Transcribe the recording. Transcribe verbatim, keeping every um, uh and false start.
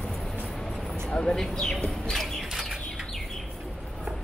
Ready?